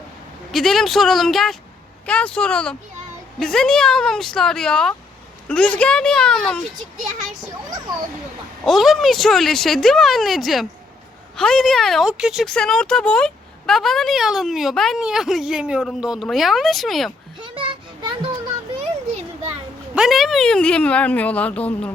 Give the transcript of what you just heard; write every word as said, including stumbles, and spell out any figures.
Gidelim soralım gel. Gel soralım. Bize niye almamışlar ya? Rüzgar niye almamış? Küçük diye her şeyi ona mı alıyorlar? Olur mu hiç öyle şey değil mi anneciğim? Hayır yani o küçük sen orta boy. Ben bana niye alınmıyor? Ben niye yemiyorum dondurma? Yanlış mıyım? Hemen ben de ondan büyüğüm diye mi vermiyor? Ben en büyüğüm diye mi vermiyorlar dondurma?